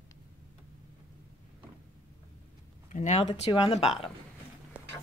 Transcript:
And now the two on the bottom.